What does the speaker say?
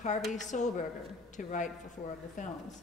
Harvey Sollberger to write for four of the films.